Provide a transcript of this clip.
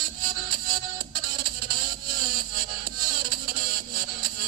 (no speech)